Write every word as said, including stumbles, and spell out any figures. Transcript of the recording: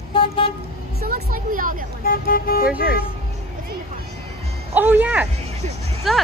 So it looks like we all get one. Where's yours? It's in the car. Oh yeah. What's up?